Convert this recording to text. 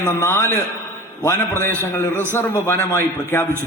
4 വനപ്രദേശങ്ങൾ reserve വനമായി പ്രഖ്യാപിച്ചു.